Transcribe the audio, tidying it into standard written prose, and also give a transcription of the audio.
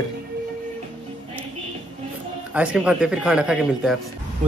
Ice cream खाते हैं, फिर खाना खा के मिलते हैं आपसे।